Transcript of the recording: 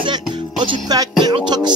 Set. OG Pac-Man, I'm talking.